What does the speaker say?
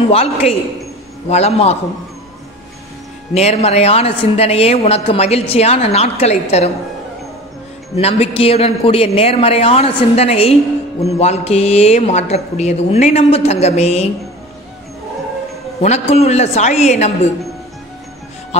வாழ்க்கை வளமாகும். நேர்மறையான சிந்தனையே உனக்கு மகிழ்ச்சியான நாட்களை தரும். நம்பிக்கையுடன் கூடிய நேர்மறையான சிந்தனை உன் வாழ்க்கையே மாற்றக்கூடியது. உன்னை நம்பு தங்கமே, உனக்குள் உள்ள சாயியை நம்பு.